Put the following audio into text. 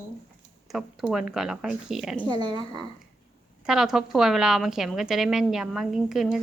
ทบทวนก่อนแล้วค่อยเขียน เขียนเลยนะคะ ถ้าเราทบทวนเวลาเอามาเขียนมันก็จะได้แม่นยำมากยิ่งขึ้น.